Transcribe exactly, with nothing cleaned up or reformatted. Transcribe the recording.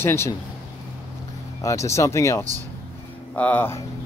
Attention uh, to something else. Uh,